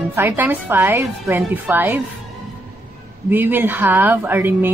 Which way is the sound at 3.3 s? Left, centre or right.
Centre.